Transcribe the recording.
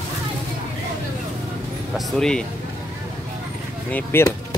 Kasturi. Ini pir.